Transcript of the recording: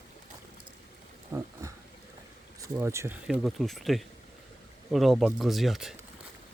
Słuchajcie, ja go tu już tutaj robak go zjadł.